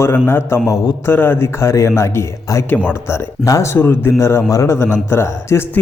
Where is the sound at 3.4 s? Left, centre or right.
Left.